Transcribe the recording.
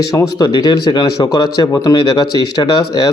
সমস্ত ডিটেলস এখানে শো করাচ্ছে। প্রথমেই দেখাচ্ছে স্ট্যাটাস।